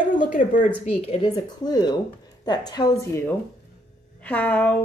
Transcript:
Ever look at a bird's beak, it is a clue that tells you how